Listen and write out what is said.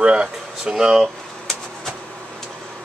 Rack. So now